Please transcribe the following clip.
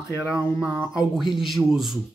Era algo religioso.